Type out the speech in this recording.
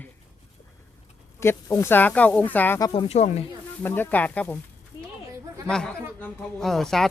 7 องศา 9 องศาครับผมช่วงนี้บรรยากาศครับผม มา เออสา